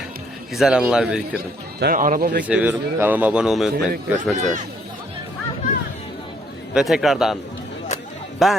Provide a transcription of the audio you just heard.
Güzel anılar biriktirdim. Ben araba Sizi seviyorum. Kanalıma abone olmayı unutmayın. Görüşmek üzere. Ve tekrardan.